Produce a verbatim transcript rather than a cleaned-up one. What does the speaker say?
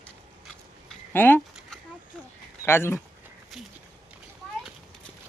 હું કાજુ.